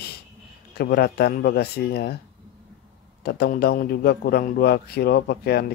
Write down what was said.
Keberatan bagasinya. Tak tanggung-tanggung juga kurang 2 kilo pakaian di.